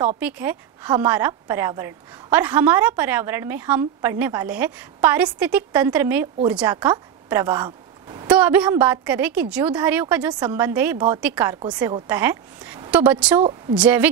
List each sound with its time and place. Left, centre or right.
0.2 s a woman's voice: centre
8.3 s a woman's voice: centre
13.4 s a woman's voice: right
13.7 s speech: centre